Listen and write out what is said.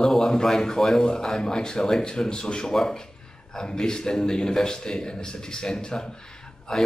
Hello, I'm Brian Coyle. I'm actually a lecturer in social work. I'm based in the university in the city centre. I